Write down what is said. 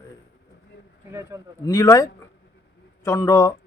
Niloy Chandra.